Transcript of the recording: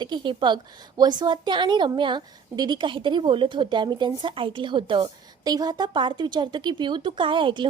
की हे बघ, वसुआत्या आणि रम्या दीदी काहीतरी बोलत होत्या, मी त्यांचं ऐकलं होतं. तेव्हा आता पार्थ विचारतो की पिऊ, तू काय ऐकलं?